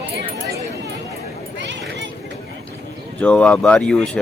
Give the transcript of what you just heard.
જો આ બારિયું છે.